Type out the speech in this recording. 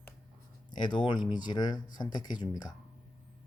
Add All Image를 선택해 줍니다.